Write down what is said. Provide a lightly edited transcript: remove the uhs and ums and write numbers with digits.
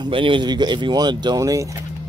But anyways, if you want to donate,